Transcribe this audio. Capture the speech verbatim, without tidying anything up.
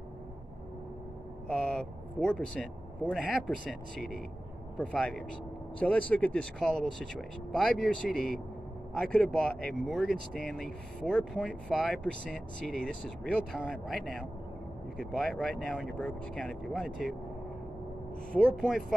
uh, four percent, four and a half percent C D for five years. So let's look at this callable situation. Five-year C D, I could have bought a Morgan Stanley four point five percent C D. This is real time right now. You could buy it right now in your brokerage account if you wanted to. four point five.